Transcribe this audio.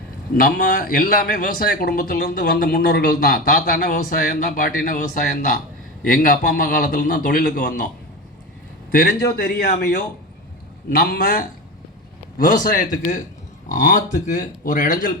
நம்ம எல்லாமே விவசாய குடும்பத்திலேருந்து வந்த முன்னோர்கள் தான். தாத்தானா விவசாயம்தான், பாட்டினா விவசாயம்தான். எங்கள் அப்பா அம்மா காலத்துலேருந்து தான் தொழிலுக்கு வந்தோம். தெரிஞ்சோ தெரியாமையோ நம்ம விவசாயத்துக்கு ஆற்றுக்கு ஒரு இடைஞ்சல்.